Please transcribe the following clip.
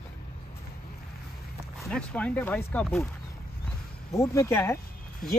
Next point है भाई इसका बूट। बूट में क्या है, ये